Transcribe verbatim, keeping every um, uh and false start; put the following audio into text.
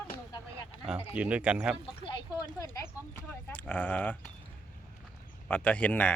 หนูก็บ่อยากอันนั้น อ่ายืนด้วยกันครับ มันบ่คือ iPhone เพิ่นได้กล้องโทรศัพท์ อ่า ปัตตาเห็นหน้า